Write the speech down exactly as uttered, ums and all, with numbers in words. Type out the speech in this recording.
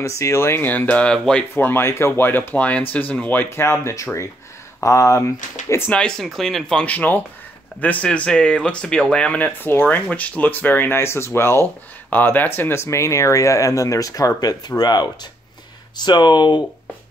The ceiling and uh, white formica, white appliances, and white cabinetry. Um, it's nice and clean and functional. This is a looks to be a laminate flooring, which looks very nice as well. Uh, that's in this main area, and then there's carpet throughout. So